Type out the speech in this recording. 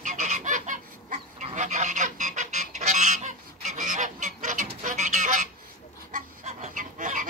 (no speech)